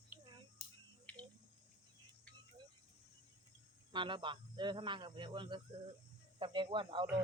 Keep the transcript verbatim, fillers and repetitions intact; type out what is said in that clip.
มาแล้วบอกเออถ้ามากับยายอ้วนก็ซื้อ กับยายอ้วนเอาโล